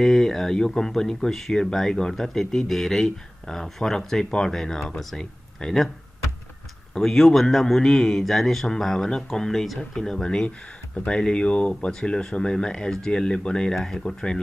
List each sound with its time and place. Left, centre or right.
0.0 s speech: centre
6.9 s speech: centre